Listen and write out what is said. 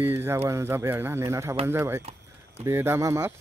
जाबानो जाबाय आरोना, नेना थाबानो जाबाय। बे दा मा मास?